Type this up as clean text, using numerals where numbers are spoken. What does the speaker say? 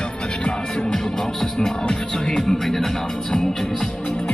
Auf der Straße und du brauchst es nur aufzuheben, wenn dir danach zumute ist.